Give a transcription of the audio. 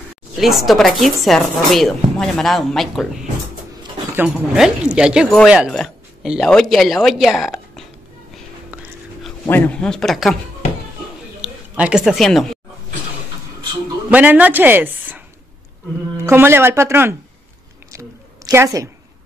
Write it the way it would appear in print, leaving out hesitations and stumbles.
Listo, por aquí servido. Vamos a llamar a don Michael. Don Juan Manuel ya llegó, véalo, vea. En la olla, en la olla. Bueno, vamos por acá. A ver qué está haciendo. Buenas noches. ¿Cómo le va al patrón? ¿Qué hace?